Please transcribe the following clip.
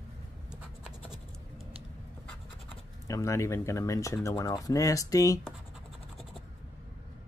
I'm not even going to mention the one off Nasty.